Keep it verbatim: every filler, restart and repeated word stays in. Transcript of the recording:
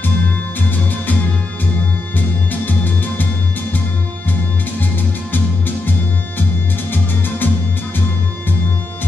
(no speech)